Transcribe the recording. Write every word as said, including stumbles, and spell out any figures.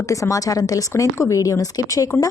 పూర్తి సమాచారం తెలుసుకునేందుకు వీడియోను స్కిప్ చేయకుండా.